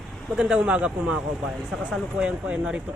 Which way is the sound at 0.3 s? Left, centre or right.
Centre.